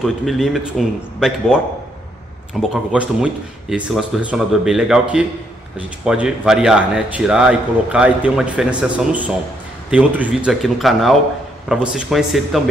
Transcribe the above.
8mm, um backbore, um bocal que eu gosto muito. Esse lance do ressonador é bem legal, que a gente pode variar, né? Tirar e colocar e ter uma diferenciação no som. Tem outros vídeos aqui no canal para vocês conhecerem também.